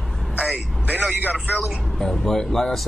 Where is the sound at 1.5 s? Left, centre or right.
Centre.